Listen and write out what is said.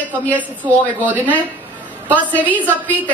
Mjesecu ove godine, pa se vi zapitajte.